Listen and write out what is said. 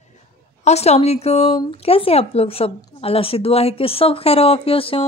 अस्सलाम वालेकुम, कैसे हैं आप लोग सब? अल्लाह से दुआ है कि सब खैर आफियत से हों।